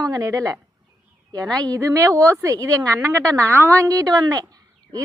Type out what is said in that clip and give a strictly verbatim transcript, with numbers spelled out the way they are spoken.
அவங்க நெடலை. ஏன்னா இதுவுமே ஓசு. இது எங்கள் அண்ணங்கிட்ட நான் வாங்கிட்டு வந்தேன்.